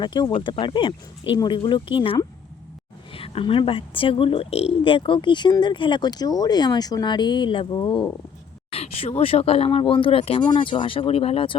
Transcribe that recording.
কেউ বলতে পারবে এই মুড়িগুলো কি নাম? আমার বাচ্চাগুলো এই দেখো কি সুন্দর খেলা করছে। ওরে আমার সোনারে লাবো। শুভ সকাল আমার বন্ধুরা, কেমন আছো? আশা করি ভালো আছো।